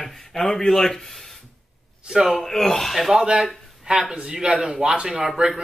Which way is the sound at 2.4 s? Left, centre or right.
Centre.